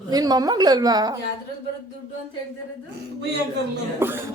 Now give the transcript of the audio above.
ನಿನ್ ಮೊಮ್ಮಗಳಲ್ವಾ? ಯಾವ್ದ್ರಲ್ಲಿ ಬರೋದ್ ದುಡ್ಡು ಅಂತ ಹೇಳ್ತಿರೋದು?